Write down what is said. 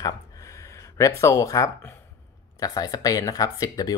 ครับ Repsol ครับ จากสายสเปนนะครับ 10W